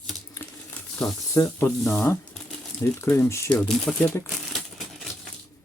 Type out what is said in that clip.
Так, це одна. Відкриємо ще один пакетик.